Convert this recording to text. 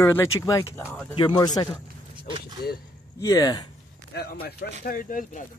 Your electric bike? No, it doesn't. Your motorcycle? I wish it did. Yeah. On my front tire it does, but not the